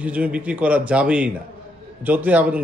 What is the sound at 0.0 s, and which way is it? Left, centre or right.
Speech, centre.